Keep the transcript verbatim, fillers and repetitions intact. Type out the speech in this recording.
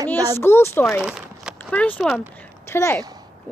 School stories. First one, today.